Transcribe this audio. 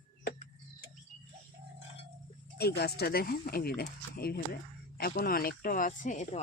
এই গাছটা দেখেন, এই দেখেন, এইভাবে এখন অনেকটাও আছে, এতে।